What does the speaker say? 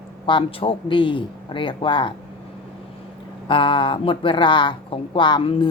ความโชคดีเรียกว่า หมดเวลาของความเหนื่อย